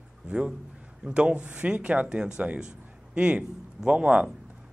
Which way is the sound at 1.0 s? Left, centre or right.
Right.